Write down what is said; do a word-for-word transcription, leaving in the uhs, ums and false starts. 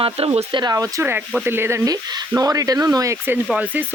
మాత్రం వస్తే రావచ్చు, లేకపోతే లేదండి. No return, no exchange policy.